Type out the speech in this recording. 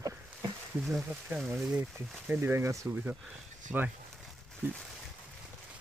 Bisogna far piano, maledetti. Quelli vengono subito. Vai. Sì.